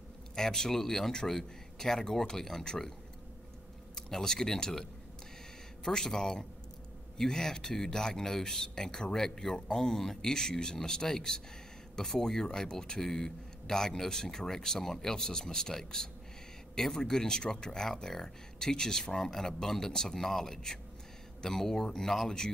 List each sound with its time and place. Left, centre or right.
0.4 s speech: centre
3.9 s speech: centre
5.9 s speech: centre